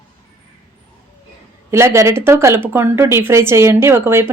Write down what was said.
ఇలా గరిటెతో కలుపుకుంటూ డీప్ ఫ్రై చేయండి. ఒకవైపు.